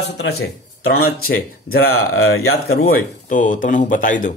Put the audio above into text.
સૂત્ર છે? ત્રણ જ છે. જરા યાદ કરવું હોય તો તમને હું બતાવી દઉં.